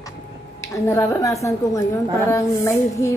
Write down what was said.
Ang nararanasan ko ngayon, parang nahihilo.